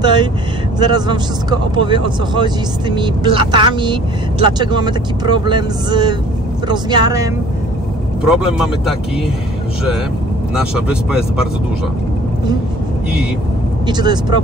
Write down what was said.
Tutaj zaraz Wam wszystko opowie, o co chodzi z tymi blatami, dlaczego mamy taki problem z rozmiarem. Problem mamy taki, że nasza wyspa jest bardzo duża. I czy to jest problem?